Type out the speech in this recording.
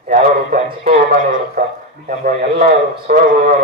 ಯಾವ ರೀತಿ ಹಂಚಿಕೆ ವಿಧಾನ ಇರುತ್ತಾ ಎಂಬ ಎಲ್ಲ ಸ್ವವಿವರ.